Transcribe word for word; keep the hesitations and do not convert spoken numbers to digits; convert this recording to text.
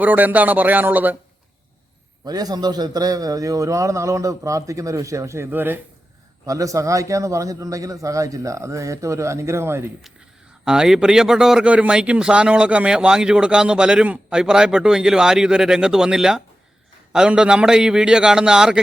അവരോട് എന്താണ് പറയാനുള്ളത്? വലിയ സന്തോഷം. ഇത്രയും ഏഹ്, ഒരുപാട് നാളുകൊണ്ട് പ്രാർത്ഥിക്കുന്ന ഒരു വിഷയം. പക്ഷേ ഇതുവരെ പലരും സഹായിക്കാമെന്ന് പറഞ്ഞിട്ടുണ്ടെങ്കിൽ സഹായിച്ചില്ല. അത് ഏറ്റവും ഒരു അനുഗ്രഹമായിരിക്കും. ആ ഈ പ്രിയപ്പെട്ടവർക്ക് ഒരു മൈക്കും സാധനങ്ങളൊക്കെ മേ- വാങ്ങിച്ചു കൊടുക്കാമെന്ന് പലരും അഭിപ്രായപ്പെട്ടുവെങ്കിലും ആരും ഇതുവരെ രംഗത്ത് വന്നില്ല. അതുകൊണ്ട് നമ്മുടെ ഈ വീഡിയോ കാണുന്ന ആർക്കെങ്കിലും